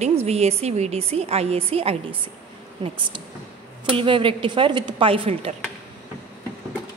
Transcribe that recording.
VAC, VDC, IAC, IDC. Next, full wave rectifier with pi filter.